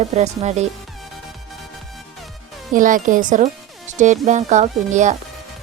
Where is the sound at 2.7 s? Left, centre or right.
Right.